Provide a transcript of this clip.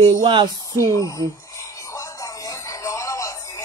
Wa sun uwu.